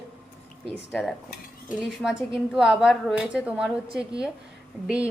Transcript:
পিসটা দেখো, ইলিশ মাছে কিন্তু আবার রয়েছে তোমার হচ্ছে গিয়ে ডিম।